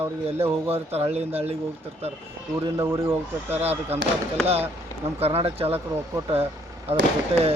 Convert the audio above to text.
ಅವ್ರಿಗೆ ಎಲ್ಲೇ ಹೋಗೋರು ಇರ್ತಾರೆ, ಹಳ್ಳಿಯಿಂದ ಹಳ್ಳಿಗೆ ಹೋಗ್ತಿರ್ತಾರೆ, ಊರಿಂದ ಊರಿಗೆ ಹೋಗ್ತಿರ್ತಾರೆ. ಅದಕ್ಕೆ ಅಂಥದಕ್ಕೆಲ್ಲ ನಮ್ಮ ಕರ್ನಾಟಕ ಚಾಲಕರ ಒಕ್ಕೂಟ ಅದ್ರ ಜೊತೆ.